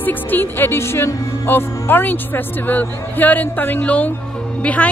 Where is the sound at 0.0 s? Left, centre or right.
Left.